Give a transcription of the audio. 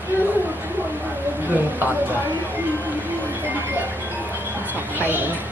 ลืมตัดว่ะ สองไฟเนี่ย